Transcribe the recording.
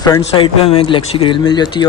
Front side पे हमें Galaxy grill मिल जाती है।